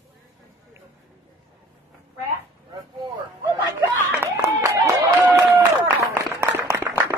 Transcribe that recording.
Rat? Rat 4. Oh my God!